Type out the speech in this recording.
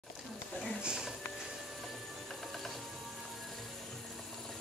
That's better.